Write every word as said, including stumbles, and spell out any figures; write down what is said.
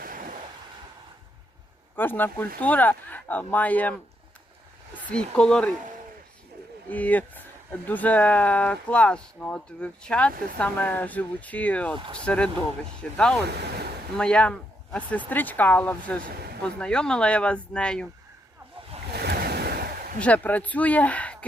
Кожна культура а, має свій колорит. І дуже класно от вивчати, саме живучи от в середовищі. Да? От моя сестричка Алла, вже ж познайомила я вас з нею, вже працює.